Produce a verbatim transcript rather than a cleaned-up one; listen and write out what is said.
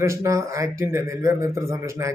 സംരക്ഷണ ആക്ടിന്റെ, നെൽവയൽ നീർത്തട സംരക്ഷണ.